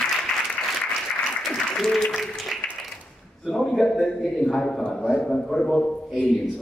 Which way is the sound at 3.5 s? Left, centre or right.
Centre.